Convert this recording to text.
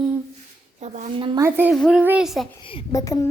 Ya annem bana telefonu verirse. Bakın.